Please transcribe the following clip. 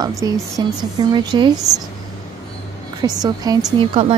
Of these things have been reduced. Crystal painting, you've got.